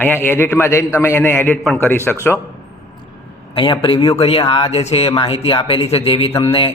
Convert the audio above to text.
અહીંયા એડિટમાં જઈને તમે એને એડિટ પણ કરી શકશો. અહીંયા પ્રિવ્યૂ કરીએ. આ જે છે એ માહિતી આપેલી છે જેવી તમને.